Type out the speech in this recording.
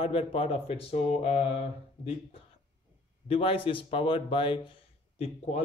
Hardware part of it. So the device is powered by the